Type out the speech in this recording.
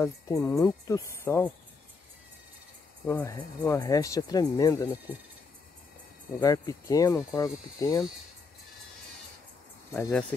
Tem muito sol. Uma réstia tremenda aqui. Lugar pequeno, um corgo pequeno. Mas essa